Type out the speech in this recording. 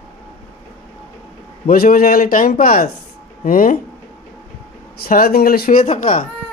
বসে বসে খালি টাইম পাস। হ্যাঁ, সারাদিন খালি শুয়ে থাকা।